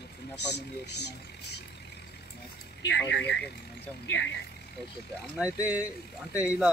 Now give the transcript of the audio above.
చిన్నప్పటి నుండి చేస్తున్నాను. ఇప్పటి వరకు మంచిగా ఉంది. ఓకే అన్న అయితే అంటే ఇలా.